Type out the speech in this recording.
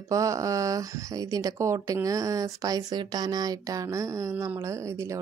ഇപ്പോൾ ഇതിന്റെ coating spice കിട്ടാനായിട്ടാണ് നമ്മൾ ഇതിലോട്ട്.